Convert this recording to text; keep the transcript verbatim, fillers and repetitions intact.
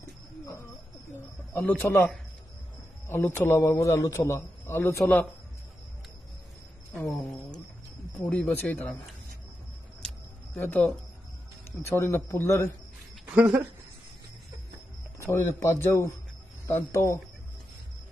आलू छोला, आलू छोला बाबा, आलू छोला, आलू छोला और पूरी बस यही तरह। ये तो छोरी ने पुल्लर, छोरी ने पाजऊ तांतो।